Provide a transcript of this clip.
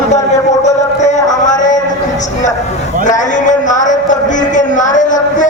के photo लगते हैं, हमारे रैली में नारे तकबीर के नारे लगते।